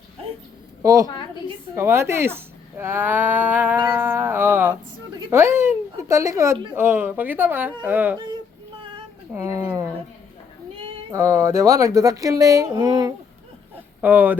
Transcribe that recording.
Oh, kamatis. Ah, oh. Wen, talikod. Oh, pakita mo ah. Oh. Oh, di ba? Nagdadakil ni. Oh.